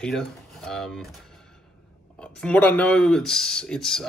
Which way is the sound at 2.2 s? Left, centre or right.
Centre.